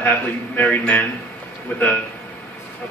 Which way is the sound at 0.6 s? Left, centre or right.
Left.